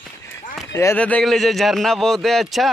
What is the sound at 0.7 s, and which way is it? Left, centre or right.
Speech, left.